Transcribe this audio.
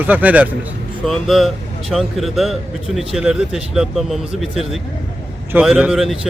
Ne dersiniz? Şu anda Çankırı'da bütün ilçelerde teşkilatlanmamızı bitirdik. Çok güzel. Bayramören ilçe.